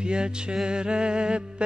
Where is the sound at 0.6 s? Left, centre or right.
Right.